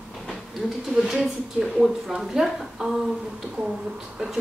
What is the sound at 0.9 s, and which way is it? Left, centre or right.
A woman's voice, centre.